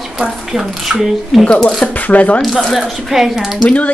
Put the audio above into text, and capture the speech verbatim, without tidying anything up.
Birthday on Tuesday. We've got lots of presents. We've got lots of presents. We know that.